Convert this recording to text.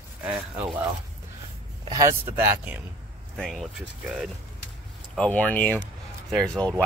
Oh well. It has the vacuum thing, which is good. I'll warn you, there's old